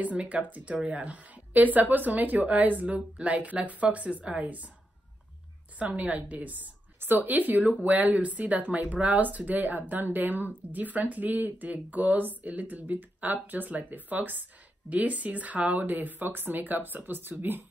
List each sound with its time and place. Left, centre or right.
0.0 s a woman's voice: right
5.9 s a woman's voice: right